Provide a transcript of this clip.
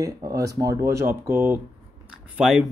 smart watch आपको 5